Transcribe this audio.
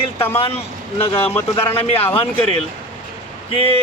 तमाम मतदारांना मी आवाहन करेल की.